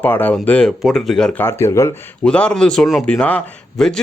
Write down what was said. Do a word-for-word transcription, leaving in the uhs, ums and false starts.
சாப்பாடை வந்து போட்டுட்டு இருக்கார் கார்த்தி அவர்கள். உதாரணத்துக்கு சொல்லணும் அப்படின்னா வெஜ்.